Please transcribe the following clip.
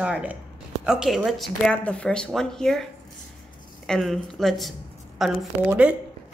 Started. Okay, let's grab the first one here and let's unfold it.